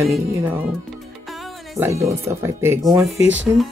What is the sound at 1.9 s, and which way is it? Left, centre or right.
Speech, centre.